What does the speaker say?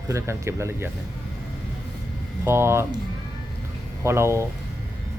ช่วยในการเก็บรายละเอียดเนี่ย พอเรา